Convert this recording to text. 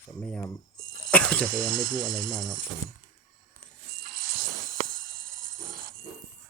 จะพยายามไม่พูดอะไรมากนะครับผม